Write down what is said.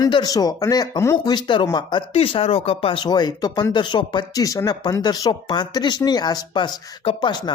1500 અને અમુક વિસ્તારોમાં અતિ સારો કપાસ હોય તો 1525 અને 1535ની આસપાસ કપાસના.